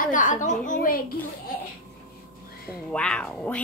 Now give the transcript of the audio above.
I don't know where you at. Wow.